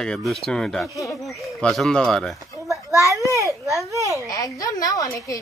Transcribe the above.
দুষ্টুমিটা পছন্দ করে। একজন না অনেকেই।